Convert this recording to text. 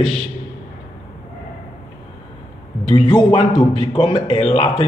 Do you want to become a laughing